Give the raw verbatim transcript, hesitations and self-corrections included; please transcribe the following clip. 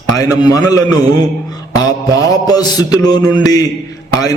ఆయన మనలను ఆ పాప స్థితిలో నుండి ఆయన.